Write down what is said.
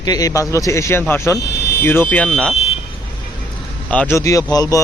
এই বাসগুলো হচ্ছে এশিয়ান ভার্সন, ইউরোপিয়ান না। আর যদিও ভলভো।